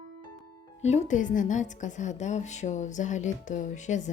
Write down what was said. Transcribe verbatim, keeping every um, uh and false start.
Лютий зненацька згадав, що взагалі-то ще зима.